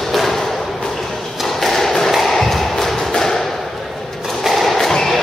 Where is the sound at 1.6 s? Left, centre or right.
Centre.